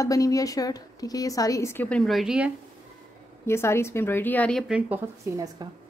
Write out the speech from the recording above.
बनी हुई है शर्ट, ठीक है। ये सारी इसके ऊपर एम्ब्रॉयडरी है, ये सारी इस पर एम्ब्रॉयडरी आ रही है, प्रिंट बहुत हसीन है इसका।